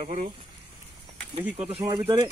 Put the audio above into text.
তারপরও দেখি কত সময়ের ভিতরে।